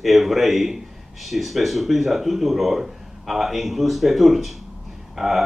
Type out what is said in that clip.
Evrei și, spre surpriza tuturor, a inclus pe turci.